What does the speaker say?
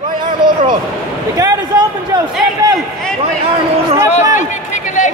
Right arm overhook. The guard is open, Joe. Step out. Right arm overhook. Step out.